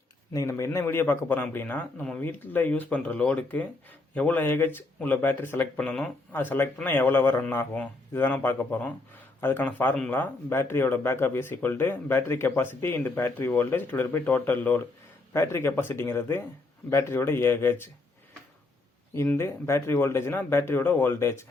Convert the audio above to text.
இன்றைக்கி நம்ம என்ன வீடியோ பார்க்க போகிறோம் அப்படின்னா, நம்ம வீட்டில் யூஸ் பண்ணுற லோடுக்கு எவ்வளோ ஏஹெச் உள்ள பேட்டரி செலக்ட் பண்ணணும், அது செலக்ட் பண்ணால் எவ்வளோ ஹவர் ரன் ஆகும், இதுதான் பார்க்க போகிறோம். அதுக்கான formula பேட்டரியோட backup is equal to battery capacity into battery voltage divide by total load. Battery கெப்பாசிட்டிங்கிறது பேட்டரியோட AH, இந்த பேட்டரி வோல்டேஜ்னா பேட்டரியோட வோல்டேஜ்.